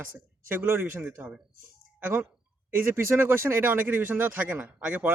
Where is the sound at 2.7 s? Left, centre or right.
Right.